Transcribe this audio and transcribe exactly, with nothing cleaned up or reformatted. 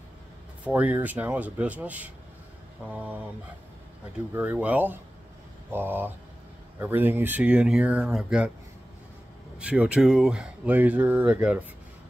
For four years now as a business. Um, I do very well. Uh, everything you see in here, I've got C O two laser, I got a